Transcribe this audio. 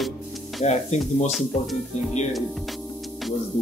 Yeah, I think the most important thing here was the